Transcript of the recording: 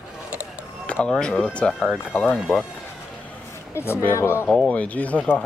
Coloring? Oh, that's a hard coloring book. It's You'll be able to. Holy jeez, look how